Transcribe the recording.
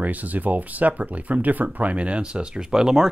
Races evolved separately from different primate ancestors by Lamarck.